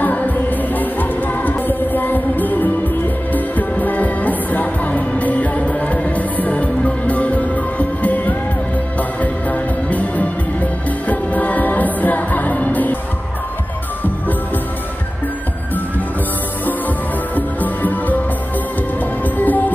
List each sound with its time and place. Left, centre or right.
0.0 s music: left
17.4 s music: left
19.2 s music: left